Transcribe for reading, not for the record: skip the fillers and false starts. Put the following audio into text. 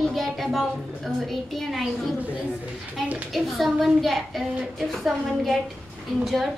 Get about 80 and 90 rupees, and if someone get injured.